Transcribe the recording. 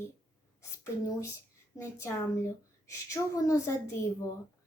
Спинюсь, не тямлю, що воно за диво.